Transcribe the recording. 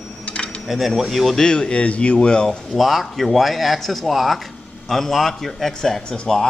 And then what you will do is you will lock your Y-axis lock, unlock your X-axis lock.